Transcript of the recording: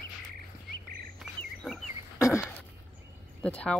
The towel.